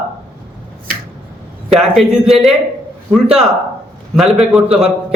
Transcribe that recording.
Package లేలే, ఉల్టా 40 కోట్ల.